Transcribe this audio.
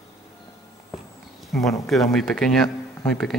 Bueno, queda muy pequeña, muy pequeña.